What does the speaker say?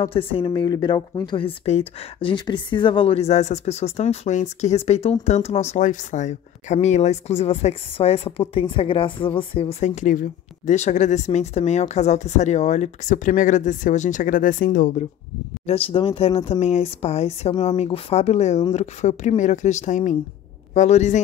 Enaltecendo o meio liberal com muito respeito. A gente precisa valorizar essas pessoas tão influentes que respeitam tanto o nosso lifestyle. Camila, a Exclusiva Sexy só é essa potência graças a você, você é incrível. Deixo agradecimento também ao casal Tessarioli, porque se o prêmio agradeceu, a gente agradece em dobro. Gratidão eterna também à Spice e ao meu amigo Fábio Leandro, que foi o primeiro a acreditar em mim. Valorizem